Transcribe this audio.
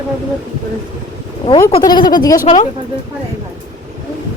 ওই কোথায় রেখেছে ওকে জিজ্ঞেস করো।